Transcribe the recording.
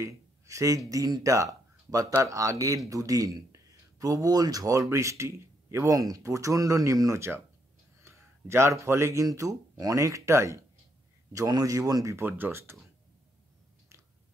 সেই দিনটা বা তার আগের দুদিন প্রবল ঝড় বৃষ্টি এবং প্রচণ্ড নিম্নচাপ, যার ফলে কিন্তু অনেকটাই জনজীবন বিপর্যস্ত।